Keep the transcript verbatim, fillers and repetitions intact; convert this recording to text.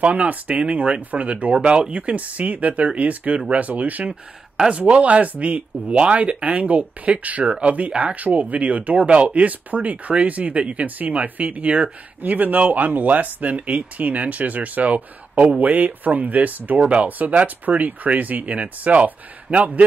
If I'm not standing right in front of the doorbell, you can see that there is good resolution, as well as the wide angle picture of the actual video doorbell is pretty crazy that you can see my feet here, even though I'm less than eighteen inches or so away from this doorbell. So that's pretty crazy in itself. Now, this